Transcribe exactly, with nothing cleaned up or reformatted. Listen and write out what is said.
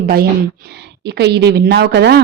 భయం. ఇక ఇది విన్నావు కదా.